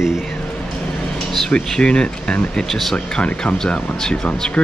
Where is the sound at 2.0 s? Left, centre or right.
Left.